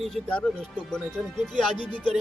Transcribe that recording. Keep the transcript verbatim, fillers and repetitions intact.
છે ત્યારે રસ્તો બને છે અને કેટલી આજીજી કરે.